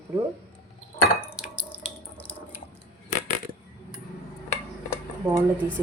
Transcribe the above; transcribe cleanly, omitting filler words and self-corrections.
ఇప్పుడు బౌల్లో తీసి.